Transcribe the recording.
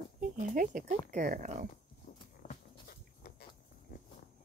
Yeah, here's a good girl.